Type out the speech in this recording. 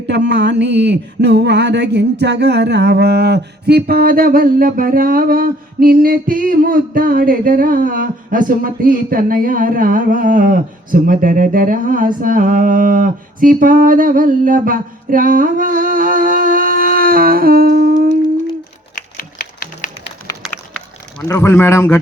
మాని నువ్వారగించగా రావా, శ్రీపాద వల్లభ రావా, నిన్నెత్తి ముద్దాడెదరా, సుమతి తనయ రావా, సుమధర దరహాస, శ్రీపాద వల్లభ రావా. Wonderful madam.